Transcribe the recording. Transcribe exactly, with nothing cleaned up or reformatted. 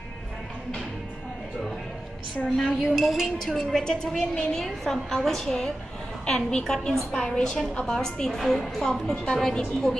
So now you're moving to vegetarian menu from our chef, and we got inspiration about street food from Uttaradit.